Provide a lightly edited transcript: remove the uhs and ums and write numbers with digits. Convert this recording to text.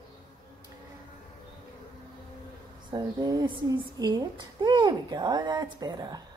So this is it. There we go, that's better.